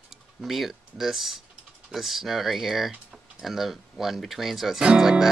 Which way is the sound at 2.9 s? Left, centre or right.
Right.